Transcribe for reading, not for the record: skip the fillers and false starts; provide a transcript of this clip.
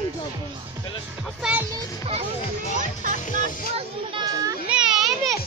A felnőtt Nem!